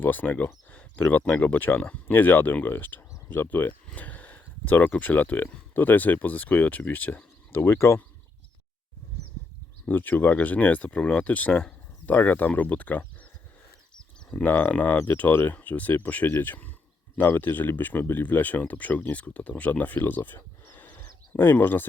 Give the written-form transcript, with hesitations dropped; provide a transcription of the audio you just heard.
Własnego, prywatnego bociana. Nie zjadłem go jeszcze, żartuję. Co roku przylatuje. Tutaj sobie pozyskuję oczywiście to łyko. Zwróćcie uwagę, że nie jest to problematyczne. Taka tam robótka na wieczory, żeby sobie posiedzieć. Nawet jeżeli byśmy byli w lesie, no to przy ognisku to tam żadna filozofia. No i można sobie